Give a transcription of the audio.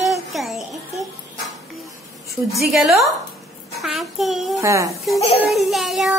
সূর্যি গেল। হ্যাঁ।